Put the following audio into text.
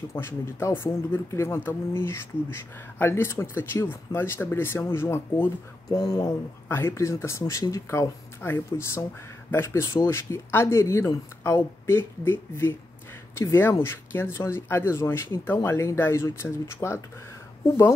Que consta no edital foi um número que levantamos nos estudos. Além desse quantitativo, nós estabelecemos um acordo com a representação sindical, a reposição das pessoas que aderiram ao PDV. Tivemos 511 adesões, então, além das 824, o banco